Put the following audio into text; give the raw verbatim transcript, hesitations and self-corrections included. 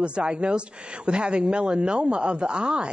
Was diagnosed with having melanoma of the eye.